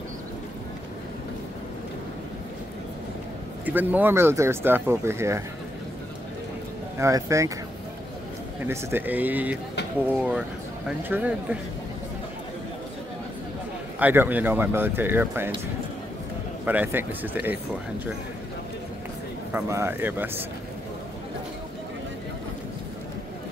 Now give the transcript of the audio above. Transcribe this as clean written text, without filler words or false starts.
Even more military stuff over here. Now I think, and this is the A400. I don't really know my military airplanes, but I think this is the A400 from Airbus.